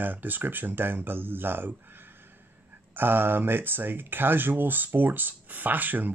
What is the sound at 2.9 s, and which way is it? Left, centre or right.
Speech, right.